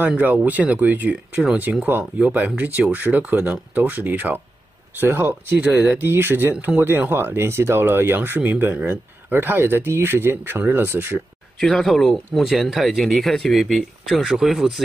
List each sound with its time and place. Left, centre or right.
0.1 s speech: centre
5.6 s speech: centre
6.0 s speech: right
11.6 s speech: centre